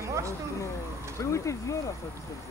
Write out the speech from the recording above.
Păi uite, Viora s-a dus.